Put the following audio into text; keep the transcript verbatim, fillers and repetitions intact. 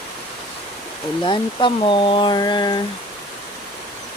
Ulan pa more.